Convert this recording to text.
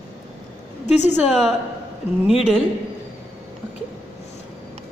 This is a needle. Okay.